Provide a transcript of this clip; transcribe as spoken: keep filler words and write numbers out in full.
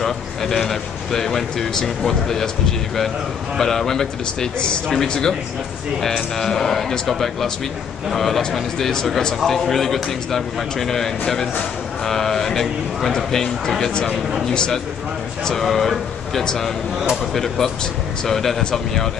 And then I play, went to Singapore to play S P G event. But I went back to the States three weeks ago and uh, just got back last week, uh, last Wednesday. So got some thing, really good things done with my trainer and Kevin. Uh, and then went to Ping to get some new set, so get some proper fitted clubs. So that has helped me out.